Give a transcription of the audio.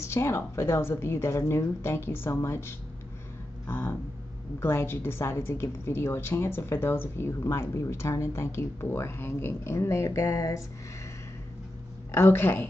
Channel. For those of you that are new, thank you so much. I'm glad you decided to give the video a chance. And for those of you who might be returning, thank you for hanging in there, guys. Okay,